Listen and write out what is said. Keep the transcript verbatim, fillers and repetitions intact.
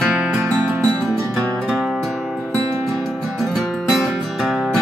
(no speech)